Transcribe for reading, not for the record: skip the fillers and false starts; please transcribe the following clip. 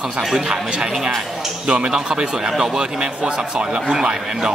คำสั่งพื้นฐานมาใช้ให้ง่าย โดยไม่ต้องเข้าไปส่วน App Drawer ที่แม่งโคตรซับซ้อนและวุ่นวายของ Android.